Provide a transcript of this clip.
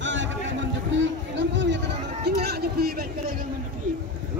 Ai ka mon jong phi, ngam ong ïa ka jinglah jong phi bad ka dei ka mon jong phi.